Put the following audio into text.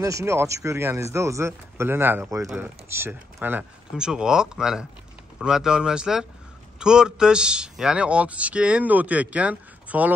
Shunday ochib ko'rganingizda o'zi bilinadi qo'yni tishi. Mana tumshug'i oq, mana. Hurmatli obunachilar, 4 tish, ya'ni 6 tishga endi o'tayotgan sog'liq.